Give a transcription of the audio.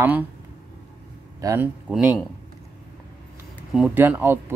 Dan kuning. Kemudian output.